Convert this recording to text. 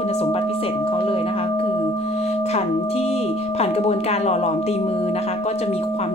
คุณสมบัติพิเศษของเขาเลยนะคะ คือ ขันที่ผ่านกระบวนการหล่อหลอมตีมือนะคะ ก็จะมีความ